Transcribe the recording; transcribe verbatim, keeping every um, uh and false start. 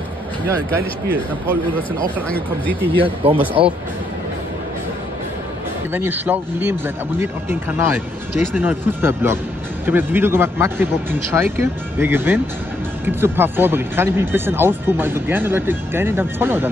Ja, geiles Spiel. Sankt Pauli Ultras sind auch dann angekommen. Seht ihr hier, bauen wir es auf. Wenn ihr schlau im Leben seid, abonniert auch den Kanal. Jason, der neue Fußballblog. Ich habe jetzt ein Video gemacht, Magdeburg gegen Schalke. Wer gewinnt? Gibt so ein paar Vorberichte. Kann ich mich ein bisschen austoben. Also gerne, Leute, gerne dann Follow da.